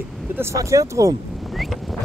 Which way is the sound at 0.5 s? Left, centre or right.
Right.